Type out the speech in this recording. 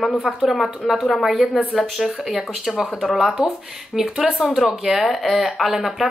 Manufaktura Natura ma jedne z lepszych jakościowo hydrolatów. Niektóre są drogie, ale naprawdę.